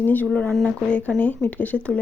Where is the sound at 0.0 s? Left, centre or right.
Left.